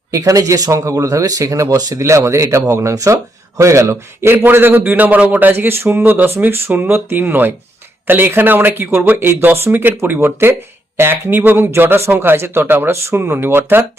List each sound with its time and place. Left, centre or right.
0.1 s speech: right
0.7 s speech: right
1.6 s speech: right
2.0 s a man's voice: right